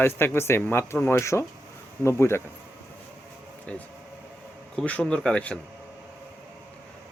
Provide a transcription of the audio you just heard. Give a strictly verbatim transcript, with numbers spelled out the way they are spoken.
Price থাকবে same, মাত্র নয়শো নব্বই টাকা। এই যে, খুবই সুন্দর কালেকশন।